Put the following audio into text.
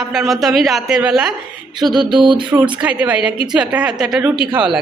আপনার মতো আমি রাতের বেলা শুধু দুধ ফ্রুটস খাইতে পারি না, কিছু একটা হয়তো একটা রুটি খাওয়া লাগে।